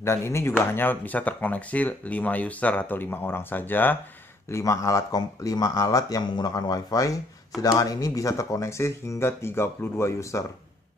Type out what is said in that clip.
Dan ini juga hanya bisa terkoneksi 5 user atau 5 orang saja, 5 alat yang menggunakan WiFi. Sedangkan ini bisa terkoneksi hingga 32 user.